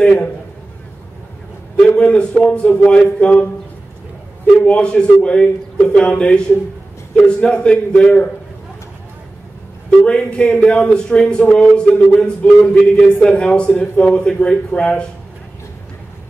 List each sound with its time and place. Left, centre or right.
0.0 s a man's voice: centre
1.8 s a man's voice: centre
4.6 s a man's voice: centre
9.8 s a man's voice: centre